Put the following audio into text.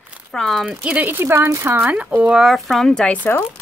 From either Ichibankan or from Daiso.